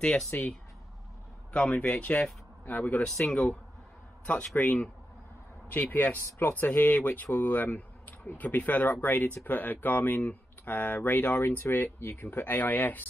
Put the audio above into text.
DSC Garmin VHF. We've got a single touchscreen GPS plotter here, which will could be further upgraded to put a Garmin radar into it. You can put AIS.